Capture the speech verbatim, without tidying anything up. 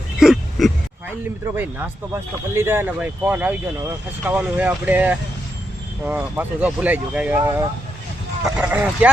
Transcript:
Finally મિત્રો ભાઈ, નાસ્તો બાસ્તો કરી લીધા અને ભાઈ ફોન આવી ગયો ને હવે ખસકાવાનું છે આપણે. અ, પાછું જો ભૂલાઈ ગયું કઈ ક્યાં.